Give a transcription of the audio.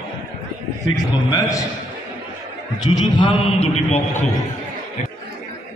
6 match, যুযুধান দুটি পক্ষ।